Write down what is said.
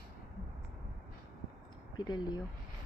피델리오.